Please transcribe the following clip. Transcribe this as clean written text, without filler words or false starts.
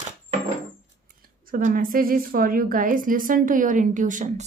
So the message is for you guys, listen to your intuitions.